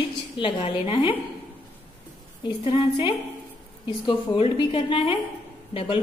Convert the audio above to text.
Stitch लगा लेना है। इस तरह से इसको फोल्ड भी करना है, डबल।